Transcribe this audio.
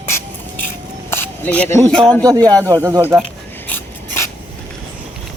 એટલે યાર હું સવામ તો યાર દોડતા દોડતા.